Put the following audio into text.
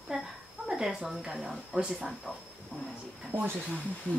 で、天照大神はお伊勢さんと同じ感じ。お伊勢さん。